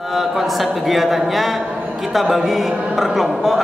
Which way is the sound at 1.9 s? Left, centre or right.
Centre.